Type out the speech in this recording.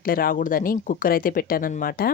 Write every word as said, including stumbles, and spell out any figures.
రాకూడదని కుక్కర్ అయితే పెట్టాను అనమాట.